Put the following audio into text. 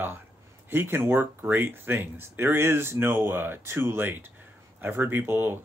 He can work great things. There is no too late. I've heard people